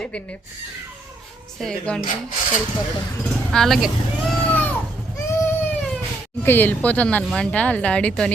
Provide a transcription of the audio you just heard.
తినే. సో ఇదిగోండి వెళ్ళిపోతుంది. అలాగే ఇంకా వెళ్ళిపోతుంది అనమాట వాళ్ళ డాడీతోని.